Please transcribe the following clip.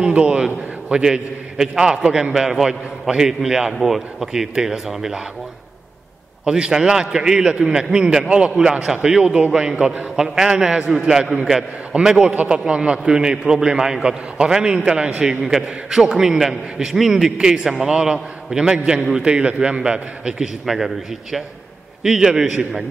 Gondold, hogy egy átlagember vagy a 7 milliárdból, aki itt él ezen a világon. Az Isten látja életünknek minden alakulását, a jó dolgainkat, az elnehezült lelkünket, a megoldhatatlannak tűnő problémáinkat, a reménytelenségünket, sok mindent, és mindig készen van arra, hogy a meggyengült életű embert egy kicsit megerősítse. Így erősít meg.